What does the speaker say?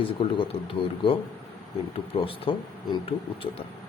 Is equal to কত? দৈর্ঘ্য into প্রস্থ ইন্টু উচ্চতা।